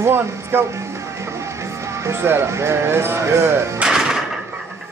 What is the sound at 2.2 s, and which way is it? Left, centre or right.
Speech, right.